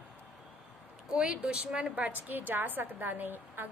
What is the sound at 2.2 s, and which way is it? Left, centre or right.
A woman's voice, right.